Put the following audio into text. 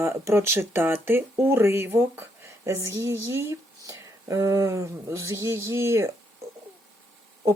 Прочитати уривок з її.